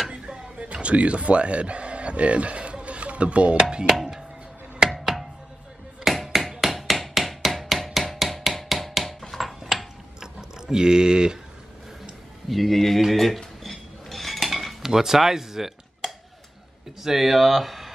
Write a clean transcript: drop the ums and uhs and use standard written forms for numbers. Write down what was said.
I'm just going to use a flathead and the ball peen. Yeah. Yeah. What size is it? It's a